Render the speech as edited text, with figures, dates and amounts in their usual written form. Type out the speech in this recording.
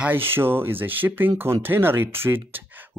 High Shore is a shipping container retreat.